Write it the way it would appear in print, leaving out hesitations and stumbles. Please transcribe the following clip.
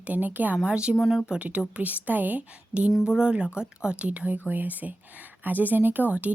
তেনেকৈ আমাৰ জীৱনৰ প্ৰতিটো পৃষ্ঠাই দিনবোৰৰ লগত অতীত হৈ গৈ আছে। আজি যেনেকৈ অতীত।